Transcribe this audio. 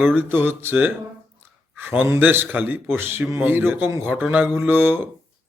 আলোড়িত হচ্ছে সন্দেশখালী, পশ্চিমবঙ্গের। এইরকম ঘটনাগুলো।